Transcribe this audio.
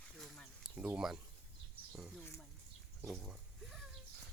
ดูมัน ดูมัน ดูมัน ดูมัน